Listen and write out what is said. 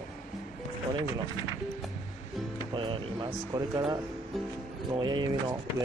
オレンジのこのようにいます。これからこの親指の上。